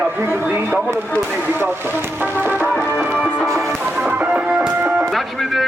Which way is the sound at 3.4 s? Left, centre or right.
Right.